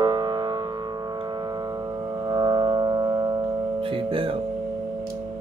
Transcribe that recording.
Twivel.